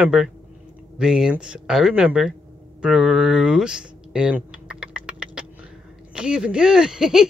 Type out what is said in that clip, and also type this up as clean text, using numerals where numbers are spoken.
Remember Vance, I remember Bruce and Kevin.